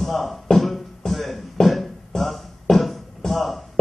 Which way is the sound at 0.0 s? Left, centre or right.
Centre.